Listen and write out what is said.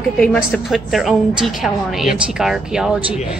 They must have put their own decal on it, Antique Archaeology.